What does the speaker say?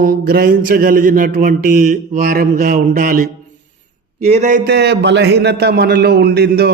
గ్రహించగలిగినటువంటి వారంగా ఉండాలి. ఏదైతే బలహీనత మనలో ఉండిందో.